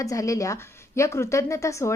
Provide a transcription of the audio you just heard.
झालेल्या या कृतज्ञता सोहळ्यात.